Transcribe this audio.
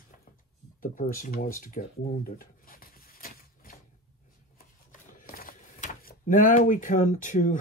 the person was to get wounded. Now we come to